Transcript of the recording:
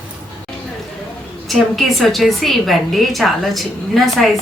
చమ్కీస్ వచ్చేసి ఇవండి, చాలా చిన్న సైజ్.